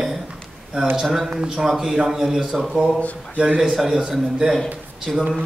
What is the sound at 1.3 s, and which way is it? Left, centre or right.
Speech, right.